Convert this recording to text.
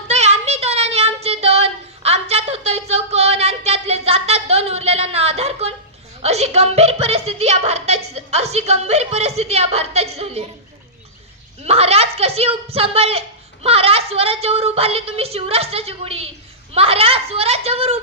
होतोय आम्ही दोन आणि आमचे दोन, आमच्यात होतोय चौकोन आणि त्यातले जातात दोन, उरलेल्यांना आधार कोण? अशी गंभीर परिस्थिती या भारताची, अशी गंभीर परिस्थिती या भारताची झाली. महाराज कशी सांभाळले? महाराज, स्वराज्यावर उभारली तुम्ही शिवराष्ट्राची गुढी. महाराज, स्वराज्यावर.